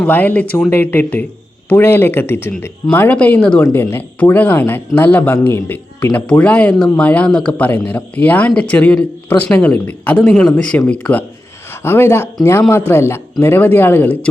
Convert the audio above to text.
വയലിൽ ചൂണ്ടയിട്ടിട്ട് പുഴയിലേക്ക് എത്തിയിട്ടുണ്ട്. മഴ പെയ്യുന്നത് കൊണ്ട് തന്നെ പുഴ കാണാൻ നല്ല ഭംഗിയുണ്ട്. പിന്നെ പുഴ എന്നും മഴ എന്നൊക്കെ പറയുന്നേരം യാന്റെ ചെറിയൊരു പ്രശ്നങ്ങളുണ്ട്, അത് നിങ്ങളൊന്ന് ക്ഷമിക്കുക. അവ ഇതാ ഞാൻ മാത്രമല്ല, നിരവധി ആളുകൾ.